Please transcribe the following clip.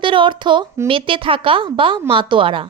অর্থ মেতে থাকা বা মাতোয়ারা।